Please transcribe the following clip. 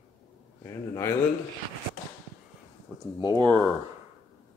And an island with more.